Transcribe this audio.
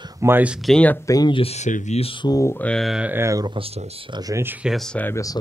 Mas quem atende esse serviço é a Agropastança. A gente que recebe essa